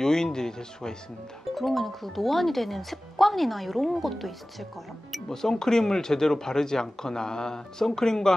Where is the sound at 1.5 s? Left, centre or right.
Centre.